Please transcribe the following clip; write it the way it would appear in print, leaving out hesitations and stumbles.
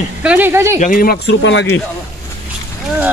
Kang Haji, Kang Haji. Yang ini malah kesurupan lagi.